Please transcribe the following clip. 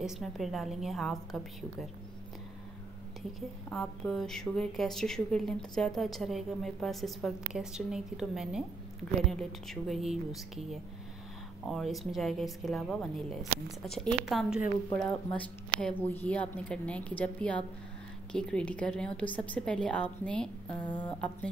इसमें फिर डालेंगे half cup sugar. ठीक है, आप sugar castor sugar लें तो ज़्यादा अच्छा रहेगा। मेरे पास इस वक्त कैस्टर नहीं थी तो मैंने ग्रेनुलेटेड शुगर ही यूज़ की है। और इसमें जाएगा इसके अलावा वनीला एसेंस। अच्छा, एक काम जो है वो बड़ा मस्ट है, वो ये आपने करना है कि जब भी आप केक रेडी कर रहे हो तो सबसे पहले आपने अपने।